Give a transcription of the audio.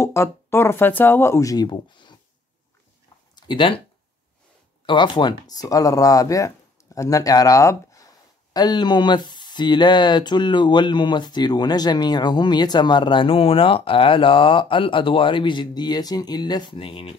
الطرفة وأجيب. إذن أو عفوا السؤال الرابع عندنا الإعراب. الممثلات والممثلون جميعهم يتمرنون على الأدوار بجدية إلا اثنين.